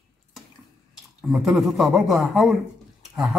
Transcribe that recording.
اما التانية تطلع برضه هحاول.